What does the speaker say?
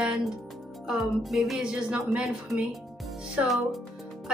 And maybe it's just not meant for me. So.